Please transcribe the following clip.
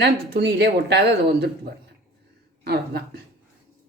துணியிலே ஒட்டாத அது வந்துட்டு பாருங்க. அவ்வளோதான்.